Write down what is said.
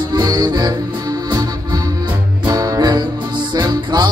Gidelim.